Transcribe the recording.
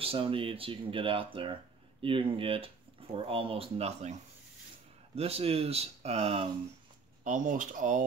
78s you can get out there, you can get for almost nothing. This is almost all.